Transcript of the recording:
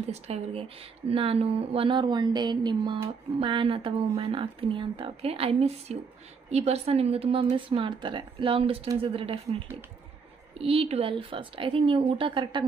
ಇಷ್ಟ ಇವ್ರಿಗೆ. ನಾನು one R one day ನಿಮ್ಮ ಮ್ಯಾನ್ ಅಥವಾ ವುಮ್ಯಾನ್ ಆಗ್ತೀನಿ ಅಂತ. Okay, I miss you. ಈ ಪರ್ಸನ್ ನಿಮಗೆ ತುಂಬ ಮಿಸ್ ಮಾಡ್ತಾರೆ, ಲಾಂಗ್ ಡಿಸ್ಟೆನ್ಸ್ ಇದ್ದರೆ definitely. Eat well first. I think ನೀವು ಊಟ ಕರೆಕ್ಟಾಗಿ.